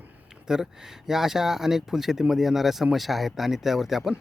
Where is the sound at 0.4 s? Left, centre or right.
Centre.